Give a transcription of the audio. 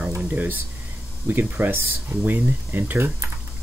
Our Windows, we can press Win Enter.